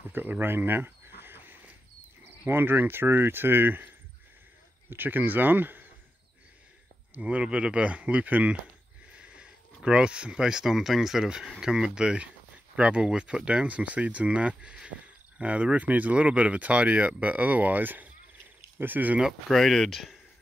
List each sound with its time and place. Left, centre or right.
0.1 s cricket: right
2.4 s speech: right
7.2 s speech: centre
19.2 s speech: centre